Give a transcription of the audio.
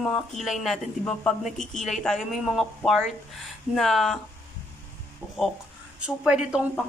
Mga kilay natin, diba pag nagkikilay tayo, may mga part na buhok. So, pwede tong pang